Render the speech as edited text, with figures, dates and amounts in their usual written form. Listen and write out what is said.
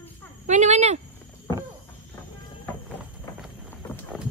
Mana, mana?